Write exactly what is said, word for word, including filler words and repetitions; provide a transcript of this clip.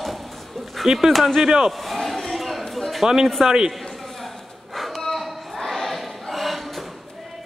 いっぷんさんじゅうびょう。 One minute thirty。